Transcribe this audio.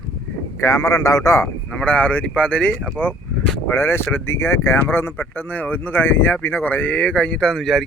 Camera ഉണ്ടാവും കേട്ടോ നമ്മുടെ ആറുവരിപ്പാതയിൽ. അപ്പോൾ വളരെ ശ്രദ്ധിക്കുക. ക്യാമറ ഒന്ന് പെട്ടെന്ന് ഒന്ന് കഴിഞ്ഞാൽ പിന്നെ കുറേ കഴിഞ്ഞിട്ടാന്ന് വിചാരിക്കും.